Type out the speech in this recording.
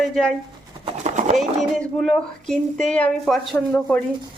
যাই। এই জিনিসগুলো কিনতেই আমি পছন্দ করি।